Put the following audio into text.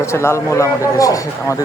হচ্ছে লাল মূলা আমাদের দেশে। আমাদের।